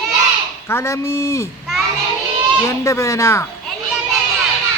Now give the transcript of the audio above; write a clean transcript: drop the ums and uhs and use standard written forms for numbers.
കലമി, എന്റെ പേന.